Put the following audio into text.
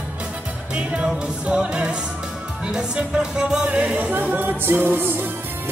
Ni los buzones, ni las hembras cabales, los.